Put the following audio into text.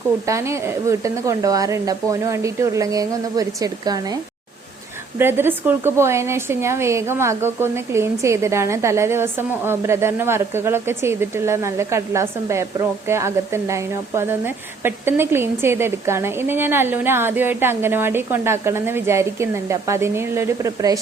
കൂട്ടാൻ വീട്ടിൽ നിന്ന് കൊണ്ടുപോകാറുണ്ട്. അപ്പോൾ ഓന് വേണ്ടിയിട്ട് ഉരുളൻകിഴങ്ങ് ഒന്ന് പൊരിച്ചെടുക്കുകയാണ്. ബ്രദർ സ്കൂൾക്ക് പോയതിന് ശേഷം ഞാൻ വേഗം അകമൊക്കെ ഒന്ന് ക്ലീൻ ചെയ്തിട്ടാണ്. തലേ ദിവസം ബ്രദറിന് വർക്കുകളൊക്കെ ചെയ്തിട്ടുള്ള നല്ല കടലാസും പേപ്പറും ഒക്കെ അകത്തുണ്ടായിരുന്നു. അപ്പോൾ അതൊന്ന് പെട്ടെന്ന് ക്ലീൻ ചെയ്തെടുക്കുകയാണ്. ഇന്ന് ഞാൻ അല്ലുവിനെ ആദ്യമായിട്ട് അംഗനവാടി കൊണ്ടാക്കണമെന്ന് വിചാരിക്കുന്നുണ്ട്. അപ്പോൾ അതിനുള്ളൊരു പ്രിപ്പറേഷൻ.